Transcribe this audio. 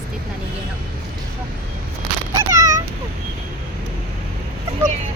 ನನಗೇನೋ.